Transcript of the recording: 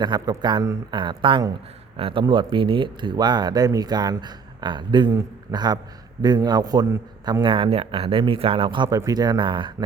นะครับกับการตั้งตำรวจปีนี้ถือว่าได้มีการ ดึงนะครับ ดึงเอาคนทำงานเนี่ยได้มีการเอาเข้าไปพิจารณา